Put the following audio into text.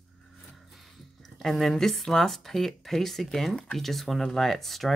And then this last piece again, you just want to lay it straight.